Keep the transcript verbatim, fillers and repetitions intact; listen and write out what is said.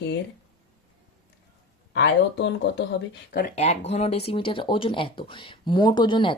আয়তন কত হবে? কারণ এক ঘন ডেসিমিটার ওজন এত, মোট ওজন এত।